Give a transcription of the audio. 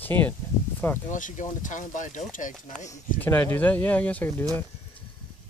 Can't. Fuck. Unless you go into town and buy a doe tag tonight. You should go. Can I do that? Yeah, I guess I could do that.